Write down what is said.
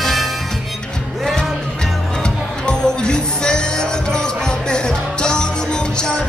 Well, oh, you fell across my bed, talk about.